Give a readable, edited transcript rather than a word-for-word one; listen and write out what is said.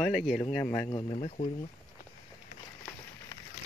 Mới lấy về luôn nha mọi người, mình mới khui luôn á.